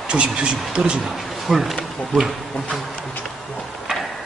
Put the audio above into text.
조심해, 조심해. 떨어진다. 헐, 뭐야? 엄청, 엄청.